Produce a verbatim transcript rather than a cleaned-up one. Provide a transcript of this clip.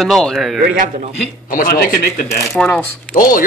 The null. Yeah, yeah, You already have the null. How much nulls? Can make the deck. Four nulls. Oh, you're.